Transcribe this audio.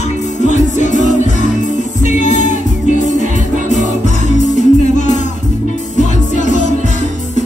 Once you go black, see it, you never go back. Never. Once you go black.